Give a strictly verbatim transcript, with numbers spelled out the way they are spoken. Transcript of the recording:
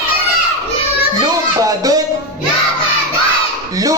ലുബദുൻ.